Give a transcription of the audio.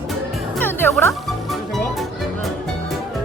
근데 여보라?